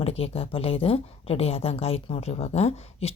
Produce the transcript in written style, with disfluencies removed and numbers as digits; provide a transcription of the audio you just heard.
ಮಡಿಕೆ ಕಾಯಿ ಪಲ್ಯ ಇದು ರೆಡಿ ಆದಂಗೆ ಆಯ್ತು ನೋಡ್ರಿ ಇವಾಗ. ಇಷ್ಟು.